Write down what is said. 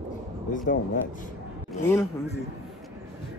This don't match. Nina, let me see.